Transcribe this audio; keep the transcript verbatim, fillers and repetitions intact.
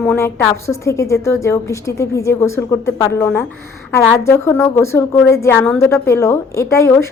মনে একটা আফসোস থেকে যেত যে ও বৃষ্টিতে ভিজে গোসল করতে পারলো না। আর আজ যখন ও গোসল করে যে আনন্দটা পেলো, এটাই ওর।